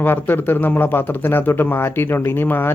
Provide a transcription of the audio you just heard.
വറുത്തെടുത്തിട്ട് നമ്മൾ ആ പാത്രത്തിനകത്തോട്ട് മാറ്റിയിട്ടുണ്ട്. ഇനി.